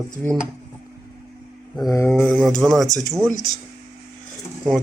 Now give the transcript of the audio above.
Він на 12 вольт. От.